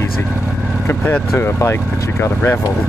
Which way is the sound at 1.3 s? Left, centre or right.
Left.